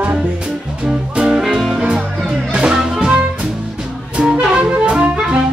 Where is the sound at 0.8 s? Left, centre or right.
Centre.